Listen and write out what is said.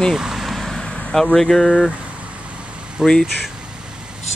Neat. Outrigger, breech.